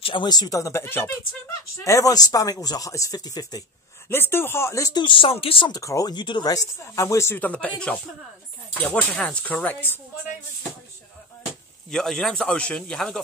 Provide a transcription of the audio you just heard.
And we'll see who done a better job. Be too much. Then. Everyone's spamming. Also, it's 50-50. Let's do hard. Let's do some. Give some to Coral, and you do the rest. And we'll see who done the better job. Wash my hands. Okay. Yeah, wash your hands. Correct. My name is Ocean. Your name's the Ocean. You haven't got.